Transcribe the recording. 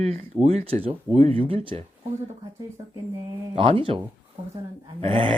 5일째죠. 5일 6일째. 거기서도 갇혀 있었겠네. 아니죠. 거기서는 아니에요.